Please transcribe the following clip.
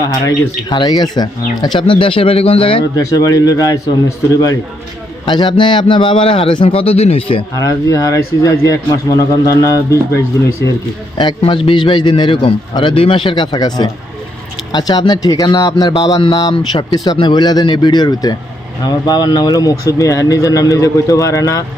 হারাই গেছে। হারাই গেছে। হ্যাঁ। আচ্ছা, আপনার দেশের বাড়ি কোন জায়গায়? আমার দেশের বাড়ি হলো রায়চর মিস্ত্রি বাড়ি। আচ্ছা, আপনি আপনার বাবারা হারাইছেন কতদিন হয়েছে? হারাইছি যে আজ এক মাস মনে করেন ধর না 20-22 দিন হয়েছে আর কি। এক মাস 20-22 দিন এরকম, আর 2 মাসের কাছাকাছি। হ্যাঁ। আচ্ছা, আপনার ঠিকানা, আপনার বাবার নাম সবকিছু আপনি বলে দেন এই ভিডিওর ভিতরে। আমার বাবার নাম হলো মকসুদ মিয়া, নিজের নাম নিজে কইতে পারে না।